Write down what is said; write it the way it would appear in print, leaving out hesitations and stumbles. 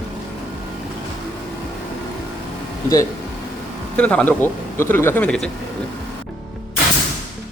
이제 틀은 다 만들었고 요 틀을 여기다 세우면 되겠지? 네.